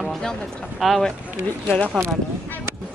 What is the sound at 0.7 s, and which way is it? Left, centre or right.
Speech, centre.